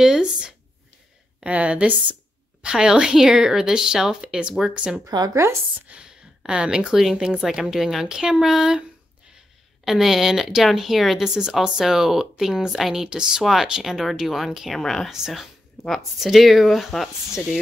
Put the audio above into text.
This pile here, or this shelf, is works in progress, including things like I'm doing on camera. And then down here, this is also things I need to swatch and or do on camera. So lots to do, lots to do.